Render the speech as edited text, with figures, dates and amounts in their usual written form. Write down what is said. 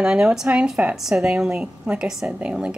And I know it's high in fat, so they only, like I said, they only